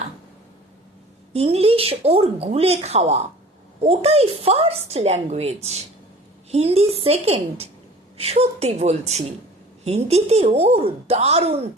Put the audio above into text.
English ওর গুলে খাওয়া, ওটাই first language, Hindi second. সত্যি বলছি, হিন্দিতে ওর দারুণ।